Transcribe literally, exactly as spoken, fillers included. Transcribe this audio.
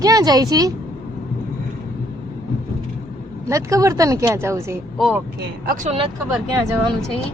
ક્યાં જાય છે? નથી ખબર તને ક્યાં જવું છે? ઓકે, અક્ષુ નથી ખબર ક્યાં જવાનું છે ઈ.